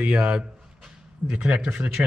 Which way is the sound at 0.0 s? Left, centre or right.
Centre.